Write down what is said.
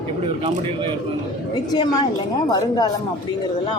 எப்படி ஒரு காம்படிட்டராக இருப்பாங்க? நிச்சயமாக இல்லைங்க. வருங்காலம் அப்படிங்கிறதெல்லாம்.